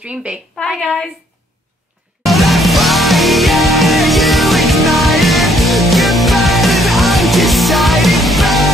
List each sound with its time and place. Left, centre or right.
0.0 s a woman's voice: right
2.2 s music: centre